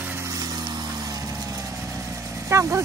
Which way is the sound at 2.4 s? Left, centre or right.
Right.